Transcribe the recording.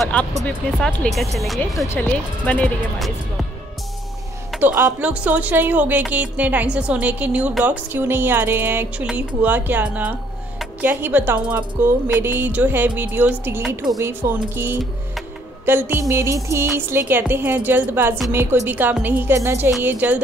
और आपको भी अपने साथ लेकर चलेंगे। तो चलिए बने रहिए हमारे इस ब्लॉग। तो आप लोग सोच रहे होंगे कि इतने टाइम से सोने के न्यू ब्लॉग्स क्यों नहीं आ रहे हैं। एक्चुअली हुआ क्या ना, क्या ही बताऊं आपको, मेरी जो है वीडियोस डिलीट हो गई फ़ोन की। गलती मेरी थी, इसलिए कहते हैं जल्दबाजी में कोई भी काम नहीं करना चाहिए। जल्द।